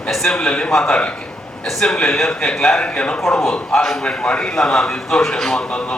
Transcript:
ಅಸೆಂಬ್ಲಿಯಲ್ಲಿ ಮಾತಾಡಲಿಕ್ಕೆ, ಅಸೆಂಬ್ಲಿಯಲ್ಲಿ ಅದಕ್ಕೆ ಕ್ಲಾರಿಟಿಯನ್ನು ಕೊಡ್ಬೋದು, ಆರ್ಗ್ಯುಮೆಂಟ್ ಮಾಡಿ, ಇಲ್ಲ ನಾನು ನಿರ್ದೋಷ ಅನ್ನುವಂಥದ್ದು.